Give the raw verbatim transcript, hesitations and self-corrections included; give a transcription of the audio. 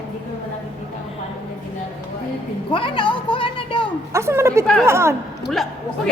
Hindi ko naman nakikita kung paano niya ginagawa. Kuha na, oh, kuha na daw. Asa man napit kuhaan? Wala.